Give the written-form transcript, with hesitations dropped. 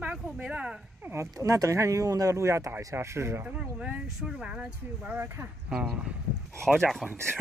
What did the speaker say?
马口没了。啊，那等一下你用那个路亚打一下试试。等会儿我们收拾完了去玩玩看。啊，好家伙，你这。